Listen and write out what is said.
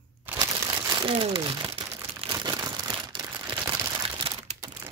So.